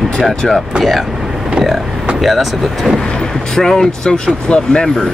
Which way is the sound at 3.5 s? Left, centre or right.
Centre.